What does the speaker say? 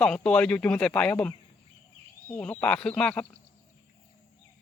สองตัวอยู่บนสายไฟครับผม โอ้นกป่าคึกมากครับ